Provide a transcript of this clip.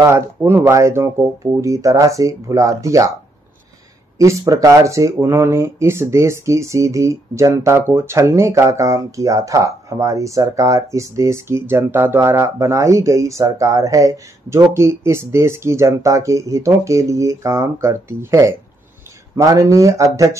बाद उन वायदों को पूरी तरह से भुला दिया। इस प्रकार से उन्होंने इस देश की सीधी जनता को छलने का काम किया था। हमारी सरकार इस देश की जनता द्वारा बनाई गई सरकार है, जो कि इस देश की जनता के हितों के लिए काम करती है। माननीय अध्यक्ष।